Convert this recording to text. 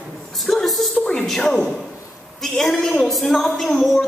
It's good. It's the story of Job. The enemy wants nothing more.